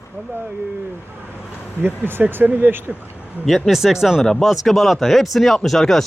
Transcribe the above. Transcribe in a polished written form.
Vallahi 70-80'i geçtik. 70-80 lira. Baskı balata. Hepsini yapmış arkadaşlar.